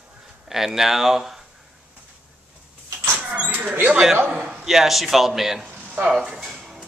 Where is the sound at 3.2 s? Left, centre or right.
Right.